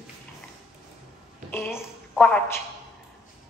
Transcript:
Is watch.